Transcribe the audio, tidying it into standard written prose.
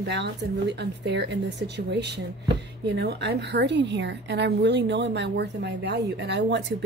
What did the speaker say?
Imbalanced and really unfair in this situation. You know, I'm hurting here and I'm really knowing my worth and my value, and I want to